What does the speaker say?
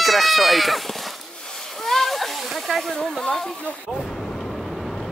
Krijg zo eten. We gaan kijken naar de honden. Laat niet nog.